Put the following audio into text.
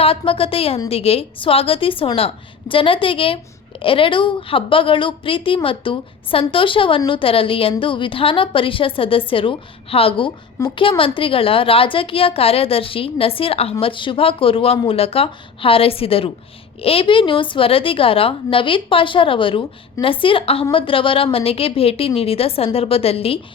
ಸಕಾರಾತ್ಮಕತೆಯೊಂದಿಗೆ ಸ್ವಾಗತಿಸೋಣ. ಜನತೆಗೆ ಎರಡೂ ಹಬ್ಬಗಳು ಪ್ರೀತಿ ಮತ್ತು ಸಂತೋಷವನ್ನು ತರಲಿ ಎಂದು ವಿಧಾನ ಪರಿಷತ್ ಸದಸ್ಯರು ಹಾಗೂ ಮುಖ್ಯಮಂತ್ರಿಗಳ ರಾಜಕೀಯ ಕಾರ್ಯದರ್ಶಿ ನಸೀರ್ ಅಹ್ಮದ್ ಶುಭ ಕೋರುವ ಮೂಲಕ ಹಾರೈಸಿದರು. ಎಬಿ ನ್ಯೂಸ್ ವರದಿಗಾರ ನವೀದ್ ಪಾಷಾರವರು ನಸೀರ್ ಅಹ್ಮದ್ರವರ ಮನೆಗೆ ಭೇಟಿ ನೀಡಿದ ಸಂದರ್ಭದಲ್ಲಿ.